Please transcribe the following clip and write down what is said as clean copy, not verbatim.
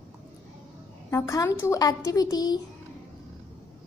Now come to activity.